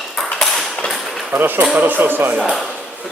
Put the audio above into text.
Хорошо, хорошо, Саня.